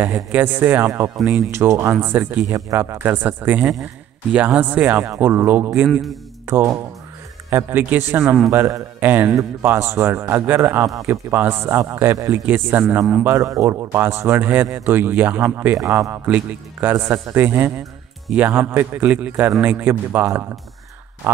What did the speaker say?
है। कैसे आप अपनी जो आंसर की है प्राप्त कर सकते हैं। यहाँ से आपको login through application number and password, अगर आपके पास आपका एप्लीकेशन नंबर और पासवर्ड है तो यहाँ पे आप क्लिक कर सकते हैं। यहाँ पे क्लिक करने के बाद।